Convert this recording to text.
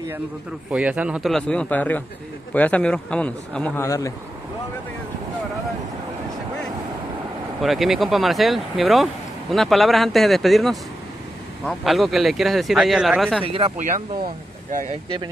Ya nosotros. Pues ya está, nosotros la subimos para arriba. Pues ya está, mi bro, vámonos, vamos a darle. Por aquí mi compa Marcel, mi bro, unas palabras antes de despedirnos. No, pues, algo que le quieras decir ahí a la raza. Hay que seguir apoyando, hay que venir.